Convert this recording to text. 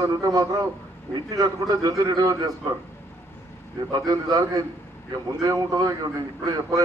ఉంటే మాత్రం ఇంటి కట్టుకుంటే జల్దీ రెన్యువల్ చేస్తున్నారు. ఇది 18 దానికి అయింది. ఇక ముందేముంటుందో ఇక నేను ఇప్పుడే చెప్పలేను.